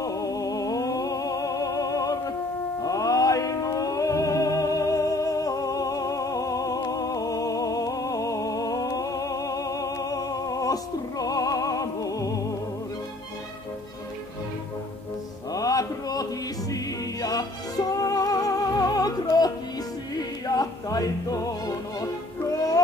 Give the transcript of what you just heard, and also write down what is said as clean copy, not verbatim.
Al nostro amor. Sacro ti sia tal dono.